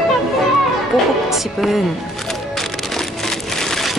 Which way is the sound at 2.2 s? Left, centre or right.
Centre.